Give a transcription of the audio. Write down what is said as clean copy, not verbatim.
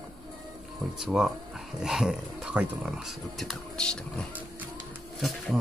こいつは、高いと思います。売ってたとしてもね。じゃあ、ここも。